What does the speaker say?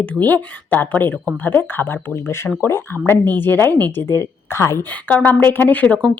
ধুয়ে তারপরে এরকমভাবে খাবার পরিবেশন করে আমরা নিজেরাই নিজেদের খাই, কারণ আমরা এখানে সেরকম।